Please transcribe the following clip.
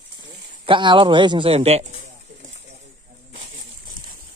Gak ngalor wae sing sendek.